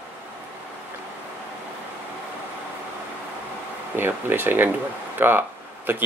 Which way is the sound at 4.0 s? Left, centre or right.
Right.